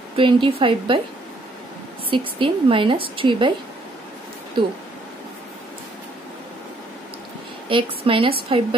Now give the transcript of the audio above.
25 by 16 minus 3 by 2, x minus 5 by.